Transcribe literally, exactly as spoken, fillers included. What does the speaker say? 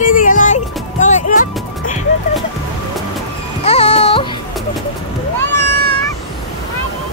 Đi gì ở đây? Con này ướt. Oh.